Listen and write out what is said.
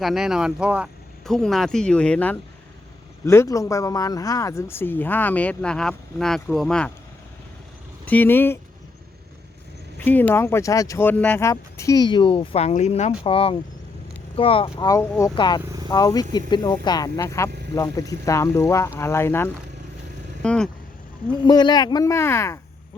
กันแน่นอน เพราะว่าทุ่งนาที่อยู่เห็นนั้น ลึกลงไปประมาณ5ถึง4 5 เมตรนะครับ น่ากลัวมาก ทีนี้ พี่น้องประชาชนนะครับ ที่อยู่ฝั่งริมน้ำพอง ก็เอาโอกาสเอาวิกฤตเป็นโอกาสนะครับ ลองไปติดตามดูว่าอะไรนั้น มือแรกมันมา